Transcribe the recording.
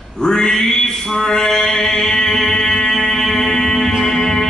Refrain.